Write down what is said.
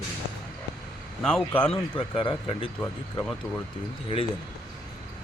ನಾವು ಕಾನೂನು ಪ್ರಕಾರ ಖಂಡಿತವಾಗಿ ಕ್ರಮ ತಗೊಳ್ತೀವಿ ಅಂತ ಹೇಳಿದ್ದೇನೆ.